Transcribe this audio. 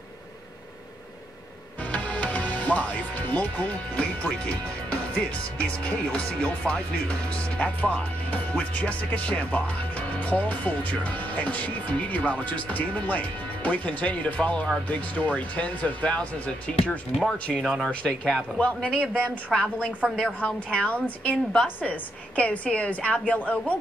Live, local, late breaking. This is KOCO 5 News at 5 with Jessica Schambach, Paul Folger, and Chief Meteorologist Damon Lane. We continue to follow our big story. Tens of thousands of teachers marching on our state capitol. Well, many of them traveling from their hometowns in buses. KOCO's Abigail Ogle.